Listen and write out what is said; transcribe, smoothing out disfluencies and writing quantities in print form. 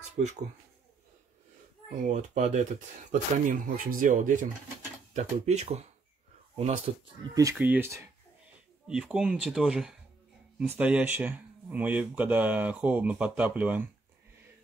Вспышку. Вот, под камин. В общем, сделал детям такую печку. У нас тут и печка есть и в комнате тоже настоящая. Мы ее, когда холодно, подтапливаем.